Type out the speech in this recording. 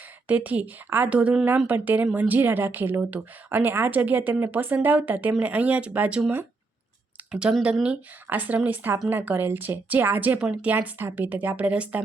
તેથી આ ધોધનું નામ પણ તેણે મંજીરા રાખેલું હતું. અને આ જગ્યા તેમને પસંદ આવતા તેમણે અહીંયા જ બાજુમાં જમદગ્નિ આશ્રમની સ્થાપના કરેલ છે, જે આજે પણ ત્યાં જ સ્થાપિત હતી. આપણે રસ્તા.